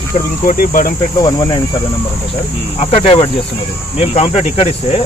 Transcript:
ఇక్కడ ఇంకోటి బడంపేటలో 119 survey number ఉంటుంది సార్, అక్కడ డైవర్ట్ చేస్తున్నారు. మేము కంప్లైంట్ ఇక్కడ ఇస్తే